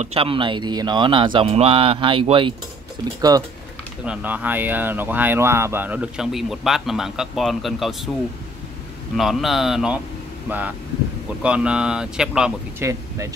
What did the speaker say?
100 này thì nó là dòng loa hai way speaker, tức là nó có hai loa và nó được trang bị một bát là màng carbon, cân cao su, nón nó và một con chép đo ở phía trên. Đấy.